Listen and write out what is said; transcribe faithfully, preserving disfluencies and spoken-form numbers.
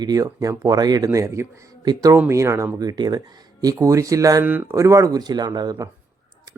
Video ഞാൻ പുറകെ ഇടുന്നതായിരിക്കും. ഇപ്പം ഇത്രയും മീനാണ് നമുക്ക് കിട്ടിയത്. ഈ കൂരിച്ചില്ലാൻ ഒരുപാട് കൂരിച്ചില്ലാൻ ഉണ്ടായിരുന്നു കേട്ടോ.